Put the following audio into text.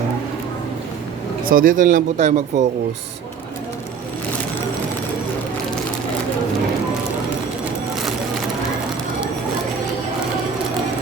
So dito na lang po tayo mag-focus.